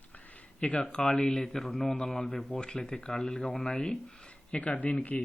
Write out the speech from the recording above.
ఇక ఖాళీలు అయితే 240 పోస్టులు అయితే ఖాళీలుగా ఉన్నాయి. ఇక దీనికి